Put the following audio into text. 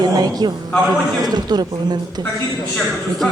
На які структури повинен йти? Які